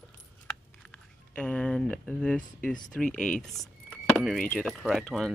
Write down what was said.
And this is 3/8. Let me read you the correct one.